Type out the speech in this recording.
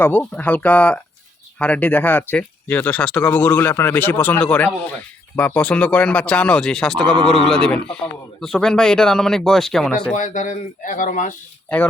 কাবু হালকা হাড়াড্ডি দেখা যাচ্ছে, যেহেতু স্বাস্থ্যকাবু গরুগুলো আপনারা বেশি পছন্দ করেন বা পছন্দ করেন বা চানও যে স্বাস্থ্যকাবু গরুগুলো দেবেন। তো সোপেন ভাই, এটার আনুমানিক বয়স কেমন আছে? বয়স ধরেন 11 মাস। 11।